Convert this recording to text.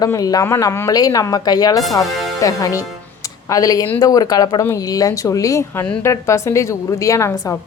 இல்லாமல் நம்மளே நம்ம கையால் சாப்பிட்ட ஹனி, அதில் எந்த ஒரு கலப்படமும் இல்லைன்னு சொல்லி 100% உறுதியாக நாங்கள் சாப்பிட்டோம்.